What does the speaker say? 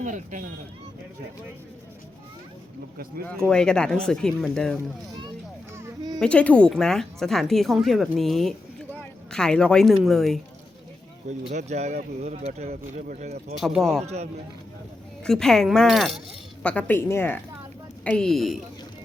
กลวยกระดาษหนังสือพิมพ์เหมือนเดิม ไม่ใช่ถูกนะ สถานที่ท่องเที่ยวแบบนี้ ขาย100เลย कोई उधर जाएगा, कोई उधर बैठेगा, कोई उधर बैठेगा, थोड़ा เขาบอก คือแพงมาก ปกติเนี่ย ไอ้